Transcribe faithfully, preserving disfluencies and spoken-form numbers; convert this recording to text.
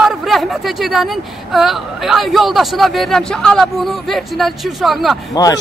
Rəhmətə gedənin ə, yoldaşına verirəm ki, ala bunu versinlər iki uşağına.